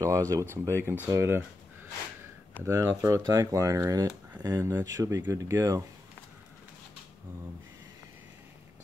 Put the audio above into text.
Neutralize it with some baking soda, and then I'll throw a tank liner in it, and that should be good to go.